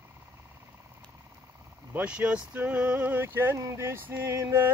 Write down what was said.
Baş yastığı kendisine.